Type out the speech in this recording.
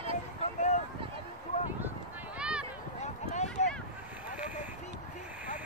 Kom med. Er din tur. Ja, Amalie. Ja, det er okay. Det er fint, det er fint.